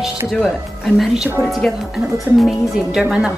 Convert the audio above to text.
To do it. I managed to put it together and it looks amazing. Don't mind that.